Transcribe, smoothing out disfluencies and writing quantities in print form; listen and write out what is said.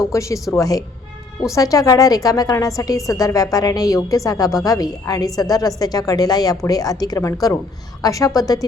चौकशी सुरू आहे. उसाच्या गाड्या रिकाम्या करण्यासाठी सदर व्यापाऱ्याने योग्य जागा बघावी आणि सदर रस्त्याच्या कडेला यापुढे अतिक्रमण करून अशा पद्धतीने.